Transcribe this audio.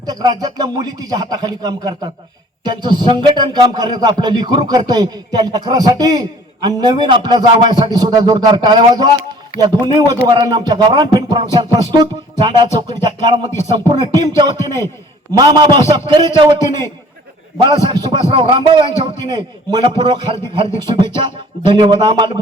प्रत्येक राज्यातल्या मुली तिच्या हाताखाली काम करतात. त्यांचं संघटन काम करण्याचं आपलं लेकरू करतंय. त्या लेकरासाठी आणि नवीन आपल्या जावायसाठी सुद्धा जोरदार टाळ्या वाजवा. या दोन्ही वधूवरांना आमच्या गौरांग फिल्म प्रोडक्शन प्रस्तुत चांडाळ चौकडीच्या कारामती संपूर्ण टीमच्या वतीने, मामा बाबासाहेब करेच्या वतीने, बाळासाहेब सुभाषराव रामभाऊ यांच्या वतीने मनपूर्वक हार्दिक हार्दिक शुभेच्छा. धन्यवाद. आम्हाला.